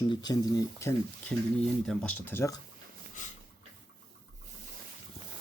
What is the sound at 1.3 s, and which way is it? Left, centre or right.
Speech, centre.